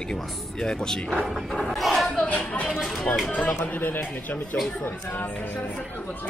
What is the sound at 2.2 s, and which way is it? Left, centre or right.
Speech, left.